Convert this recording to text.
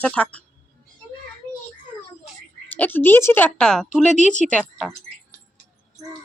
আচ্ছা থাক, এই তো দিয়েছি তো একটা, তুলে দিয়েছি তো একটা।